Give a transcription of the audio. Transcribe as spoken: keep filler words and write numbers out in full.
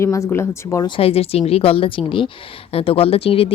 মাছগুলো হচ্ছে বড় সাইজের চিংড়ি, গলদা চিংড়ি। তো গলদা চিংড়ি।